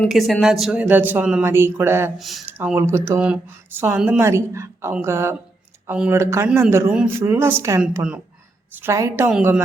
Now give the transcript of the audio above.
In case என்னாச்சோ ஏதாச்சும் அந்த மாதிரி கூட அவங்களுக்கு தோணும். ஸோ அந்த மாதிரி அவங்களோட கண் அந்த ரூம் ஃபுல்லாக ஸ்கேன் பண்ணும். ஸ்ட்ரைட்டாக உங்கள்.